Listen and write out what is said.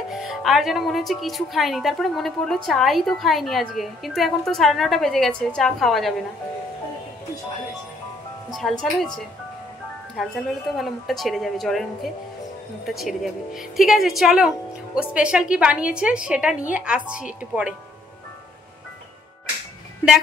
আর যেন মনে হচ্ছে কিছু খাইনি। তারপরে মনে পড়লো চাই তো খাইনি আজকে, কিন্তু এখন তো 9:30 বেজে গেছে, চা খাওয়া যাবে না। ঝাল ঝাল হয়েছে, ঝাল ঝাল হলে তো ভালো, মুখটা ছেড়ে যাবে, জ্বরের মুখে মুখটা ছেড়ে যাবে। ঠিক আছে চলো, ও স্পেশাল কি বানিয়েছে সেটা নিয়ে আসছি একটু পরে। দেখো।